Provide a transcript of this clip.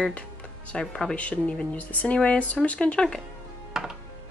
So I probably shouldn't even use this anyway, so I'm just gonna chunk it.